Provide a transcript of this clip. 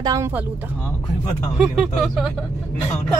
बादाम फालूदा। हाँ, कोई बादाम नहीं होता उसमें। ना।